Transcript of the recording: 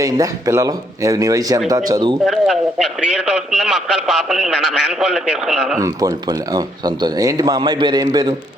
అయిందా పిల్లలు? నీ వయసు ఎంత, చదువు? సార్, ఒక 3 ఇయర్స్ వస్తుంది. మా అక్కల పాపని మేనకోళ్ళు చేసుకున్నాను. పోనీ పోనీ, సంతోషం. ఏంటి మా అమ్మాయి పేరు ఏం పేరు?